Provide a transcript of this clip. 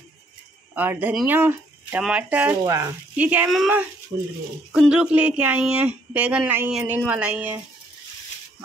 और धनिया, टमाटर। ये क्या है मम्मा? कुंदरू। कुंदरू लेके आई हैं, बैगन लाई हैं, नेनुआ लाई हैं।